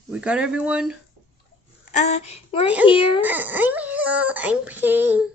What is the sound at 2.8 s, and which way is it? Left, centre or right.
Speech, centre.